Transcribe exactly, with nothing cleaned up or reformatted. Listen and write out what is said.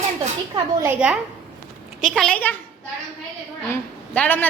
તો તીખા બહુ લાગ્યા, તીખા લાગ્યા. હમ, દાડમના.